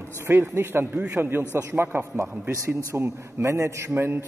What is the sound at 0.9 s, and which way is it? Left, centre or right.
Speech, centre.